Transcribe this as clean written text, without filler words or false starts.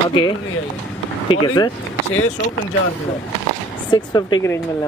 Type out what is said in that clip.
Okay ठीक है sir. 650 रुपये। 650 की रेंज मिलने।